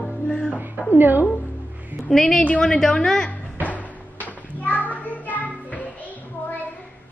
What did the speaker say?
No. No? Nene, do you want a donut? Yeah, but the Jackson ate one.